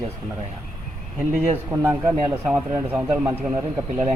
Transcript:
చేసుకున్నారు ఆయన. పెళ్లి చేసుకున్నాక నెల సంవత్సరం 2 సంవత్సరాలు మంచిగా ఉన్నారు. ఇంకా పిల్లలు.